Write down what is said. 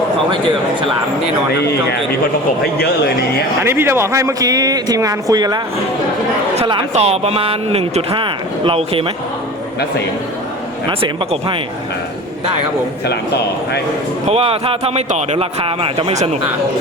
เขาให้เจอกับฉลามแน่นอนครับ นี่ไง ช่องเจ็ด มีคนประกบให้เยอะเลยในนี้ อันนี้พี่จะบอกให้เมื่อกี้ทีมงานคุยกันแล้ว ฉลามต่อประมาณ 1.5 เราโอเคไหม นักเสม มาเสมประกบให้ ได้ครับผม ฉลามต่อให้ เพราะว่าถ้าไม่ต่อเดี๋ยวราคามันอาจจะไม่สนุก อ่ะ